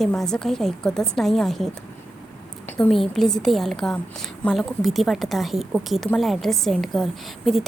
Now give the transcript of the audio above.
ते माझं काही ऐकतच नाही आहेत. तुम्ही प्लीज इथे याल का? मला खूप भीती वाटत आहे. ओके, तू मला ॲड्रेस सेंड कर, मी तिथे.